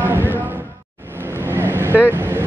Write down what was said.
Et